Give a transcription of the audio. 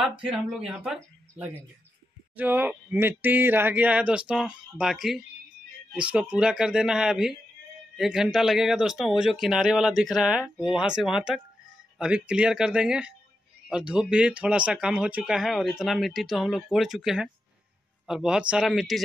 अब फिर हम लोग यहाँ पर लगेंगे। जो मिट्टी रह गया है दोस्तों बाकी, इसको पूरा कर देना है। अभी 1 घंटा लगेगा दोस्तों। वो जो किनारे वाला दिख रहा है वो वहाँ से वहाँ तक अभी क्लियर कर देंगे। और धूप भी थोड़ा सा कम हो चुका है और इतना मिट्टी तो हम लोग कोड़ चुके हैं और बहुत सारा मिट्टी।